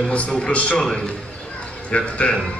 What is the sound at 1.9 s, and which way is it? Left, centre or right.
Speech, left.